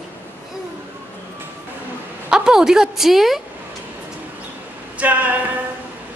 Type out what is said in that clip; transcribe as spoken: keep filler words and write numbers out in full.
아빠 어디 갔지? 짠!